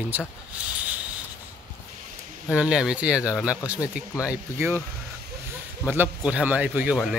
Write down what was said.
हुन्छ। फाइनल्ली हामी चाहिँ यहाँ झरना कस्मेटिकमा आइपुग्यो, मतलब कोठामा आइपुग्यो भन्ने।